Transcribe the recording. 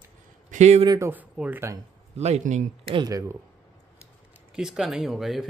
Favourite of all time Lightning L-Drago, किसका नहीं होगा ये।